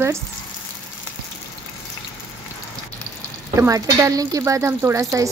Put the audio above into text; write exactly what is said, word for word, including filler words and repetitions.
टमाटर डालने के बाद हम थोड़ा सा।